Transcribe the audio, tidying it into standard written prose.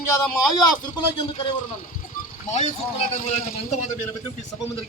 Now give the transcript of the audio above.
ಮಾಯಾ ಸುರ್ಪನಖ ಎಂದು ಕರೆಯುವರು ನನ್ನ. ಮಾಯ ಸುರ್ಪನಖ ಅಂದವಾದ ಮೇಲೆ ಸಭಾಮಂದಿರ.